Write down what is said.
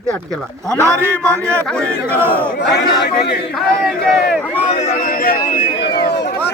अटकेला. हमारी मांगे पूरी करो.